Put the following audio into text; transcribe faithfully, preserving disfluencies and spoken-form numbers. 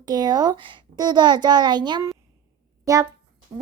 게요. 뜯어져라 냠. 얍.